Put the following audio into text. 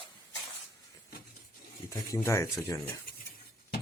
I tak im daję codziennie.